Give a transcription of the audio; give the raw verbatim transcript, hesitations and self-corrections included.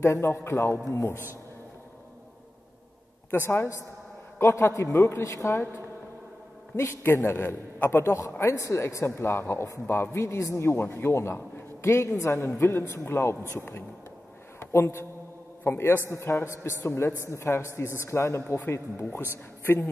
Dennoch glauben muss. Das heißt, Gott hat die Möglichkeit, nicht generell, aber doch Einzelexemplare offenbar, wie diesen Jona, gegen seinen Willen zum Glauben zu bringen. Und vom ersten Vers bis zum letzten Vers dieses kleinen Prophetenbuches finden